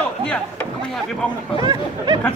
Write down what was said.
Hier, komm mal her, wir brauchen dich mal.